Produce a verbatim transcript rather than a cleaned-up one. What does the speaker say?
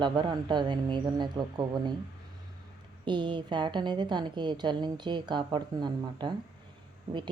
బ్లబర్ అంటారు దీని మీద ఉన్న కొవ్వుని. ఈ ఫ్యాట్ అనేది దానికి చలి నుంచి కాపాడుతుంది అనమాట. వీటి.